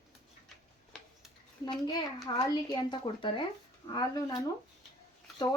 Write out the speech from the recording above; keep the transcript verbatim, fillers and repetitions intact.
ನನಗೆ ಹಾಲಿಗೆ ಅಂತ ಕೊಡ್ತಾರೆ. ಹಾಲು ನಾನು.